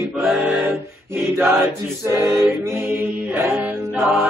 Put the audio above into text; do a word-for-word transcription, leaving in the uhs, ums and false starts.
Bled, he died to save me, and I.